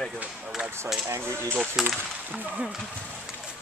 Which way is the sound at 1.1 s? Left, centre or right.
Right.